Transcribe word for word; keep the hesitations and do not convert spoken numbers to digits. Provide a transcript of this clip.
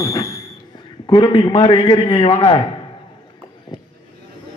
குறும்பி குமார் எங்க இருக்கீங்க? வாங்க.